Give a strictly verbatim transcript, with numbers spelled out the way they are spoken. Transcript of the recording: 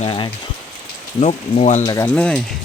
นุกมวนแล้วก็เหนื่อย.